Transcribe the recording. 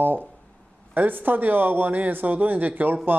엘스터디 학원에서도 이제 겨울방학.